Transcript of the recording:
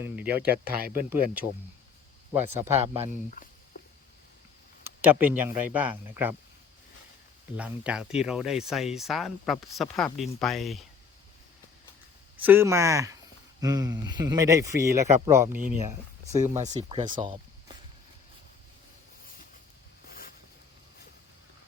เดี๋ยวจะถ่ายเพื่อนๆชม ว่าสภาพมัน จะเป็นอย่างไรบ้างนะครับ หลังจากที่เราได้ใส่สารปรับสภาพดินไป ซื้อมา ไม่ได้ฟรีแล้วครับ รอบนี้เนี่ย ซื้อมา10กระสอบ